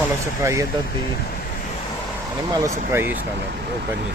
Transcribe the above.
మళ్ళీ ఒకసారి ట్రై చేద్దాం తీ అని మళ్ళీ ఒకసారి ట్రై చేసిన అన్నట్టు ఓపెన్ చేసి.